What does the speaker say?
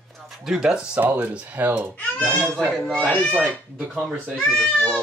Dude, that's solid as hell. That is like a That is like the conversation just rolls.